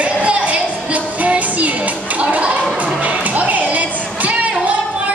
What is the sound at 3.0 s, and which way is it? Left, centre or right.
Music, right.